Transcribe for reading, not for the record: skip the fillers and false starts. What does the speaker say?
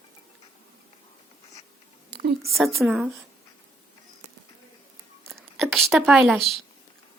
Satın al. Akışta paylaş.